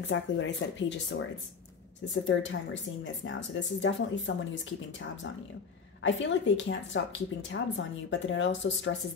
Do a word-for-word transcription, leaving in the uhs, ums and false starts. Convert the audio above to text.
Exactly what I said, Page of Swords. So this is the third time we're seeing this now. So this is definitely someone who's keeping tabs on you. I feel like they can't stop keeping tabs on you, but then it also stresses